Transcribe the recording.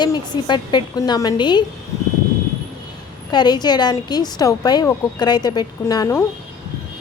Mixie పట్టి పెట్టుకుందామండి. Curry చేయడానికి స్టవ్ పై ఒక కుక్కర్ అయితే పెట్టుకున్నాను.